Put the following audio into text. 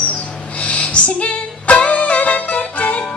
Singing.